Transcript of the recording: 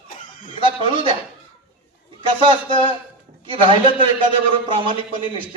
एकदा कळू द्या. कसं असतं की राहिलं तर एखाद्या बरोबर प्रामाणिकपणे निष्ठे.